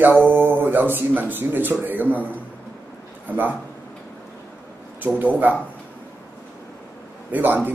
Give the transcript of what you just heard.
有市民選你出嚟噶嘛，係嘛？做到㗎，你橫掂。